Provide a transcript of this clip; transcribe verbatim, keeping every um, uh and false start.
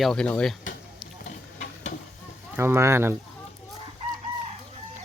ยวพี่น้องเอ้ย เอามานั่น